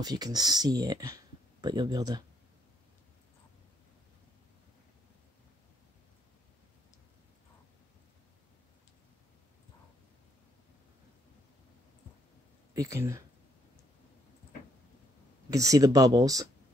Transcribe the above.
If you can see it, but you'll be able to. You can see the bubbles.